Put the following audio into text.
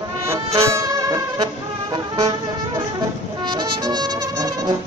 (no speech)